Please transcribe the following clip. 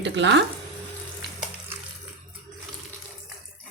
விட்டுக்கலாம்.